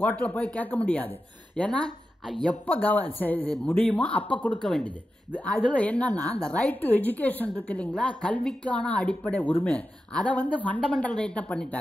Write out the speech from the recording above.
கோர்ட்டில் போய் கேட்க முடியாது. ஏன்னா எப்போ முடியுமோ அப்போ கொடுக்க வேண்டியது. அதில் என்னென்னா இந்த right to education இருக்கு இல்லைங்களா, கல்விக்கான அடிப்படை உரிமை, அதை வந்து ஃபண்டமெண்டல் ரைட்டாக பண்ணிட்டாங்க.